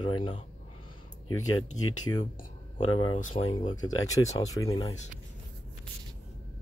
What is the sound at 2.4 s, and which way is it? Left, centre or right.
Speech, left.